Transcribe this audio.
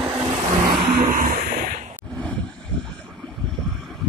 (no speech)